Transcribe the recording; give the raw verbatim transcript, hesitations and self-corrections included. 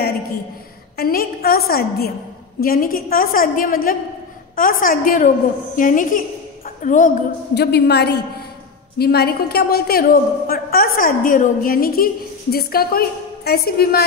की। अनेक असाध्य यानी कि असाध्य मतलब असाध्य रोगों यानी कि रोग जो बीमारी, बीमारी को क्या बोलते हैं? रोग। और असाध्य रोग यानी कि जिसका कोई ऐसी बीमारी।